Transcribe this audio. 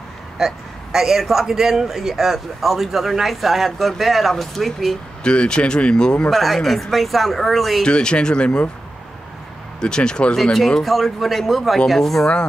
At 8 o'clock and then all these other nights I had to go to bed. I was sleepy. Do they change when you move them or something? But it may sound early. Do they change when they move? They change colors when they move? They change colors when they move, I guess. Well, move them around.